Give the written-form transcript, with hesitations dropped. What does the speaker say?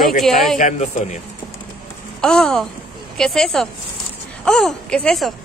Lo que está deseando Sonia. Oh, ¿qué es eso? Oh, ¿qué es eso?